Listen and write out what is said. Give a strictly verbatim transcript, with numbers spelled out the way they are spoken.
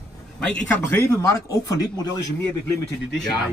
Maar ik, ik had begrepen, Mark, ook van dit model is een Meerbeek Limited Edition. Ja.